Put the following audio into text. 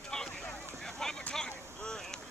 Target.